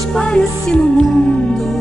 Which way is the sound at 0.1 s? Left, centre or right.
Centre.